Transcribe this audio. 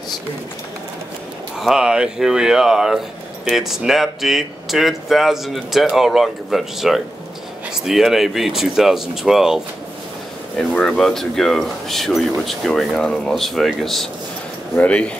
Hi, here we are. It's NATPE 2010. Oh, wrong convention, sorry. It's the NAB 2012. And we're about to go show you what's going on in Las Vegas. Ready?